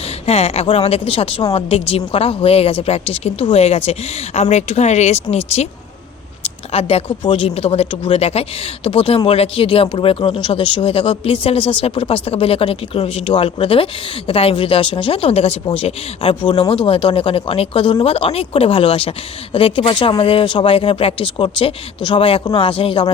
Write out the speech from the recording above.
হ্যাঁ, এখন আমাদের কিন্তু 7টার সময় অর্ধেক জিম করা হয়ে গেছে, প্র্যাকটিস কিন্তু হয়ে গেছে। আমরা একটুখানি রেস্ট নিচ্ছি। আর দেখো পুরো জিমটা তোমাদের একটু ঘুরে দেখাই। তো প্রথমে বলে রাখি, যদি আমার পরিবারের কোনো নতুন সদস্য হয়ে থাকো, প্লিজ চ্যানেল সাবস্ক্রাইব করে পাশে থাকা বেল আইকনে ক্লিক করে নোটিফিকেশনটি অল করে দেবে, যাতে আমি ভিডিও দেওয়ার সঙ্গে সঙ্গে তোমাদের কাছে পৌঁছে। আর পূর্ণম তোমাদের তো অনেক অনেক অনেক করে ধন্যবাদ, অনেক করে ভালোবাসা। তো দেখতে পাচ্ছ আমাদের সবাই এখানে প্র্যাকটিস করছে, তো সবাই এখনও আসেনি, তো আমরা।